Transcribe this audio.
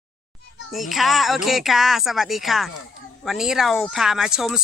นี่ค่ะ โอเคค่ะ สวัสดีค่ะ วันนี้เราพามาชม